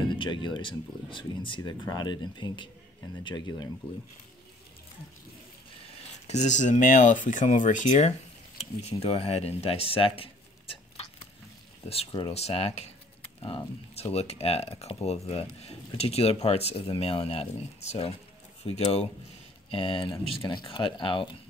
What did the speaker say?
The jugular is in blue, so we can see the carotid in pink and the jugular in blue. Because this is a male, if we come over here, we can go ahead and dissect the scrotal sac to look at a couple of the particular parts of the male anatomy. So if we go and I'm just going to cut out